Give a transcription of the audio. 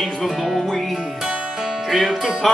The more we drift apart.